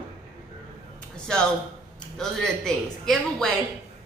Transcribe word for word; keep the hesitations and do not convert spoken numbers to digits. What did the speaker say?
So those are the things. Giveaway.